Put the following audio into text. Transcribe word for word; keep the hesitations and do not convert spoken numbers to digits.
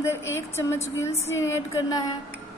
अंदर एक चम्मच ग्लिसरीन ऐड करना है।